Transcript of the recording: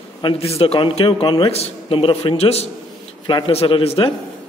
And this is the concave, convex, number of fringes, flatness error is there.